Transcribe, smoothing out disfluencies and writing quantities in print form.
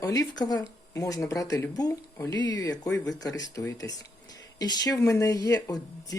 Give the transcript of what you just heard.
Олівкова, можна брати любу олію, якою ви користуєтесь. І ще в мене є.